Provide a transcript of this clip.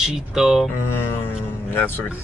Ito. Ya subiste.